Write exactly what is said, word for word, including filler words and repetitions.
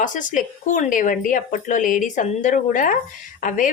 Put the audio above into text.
ప్రాసెస్లు ఎక్కువ ఉండేవండి అప్పట్లో. లేడీస్ అందరూ కూడా అవే.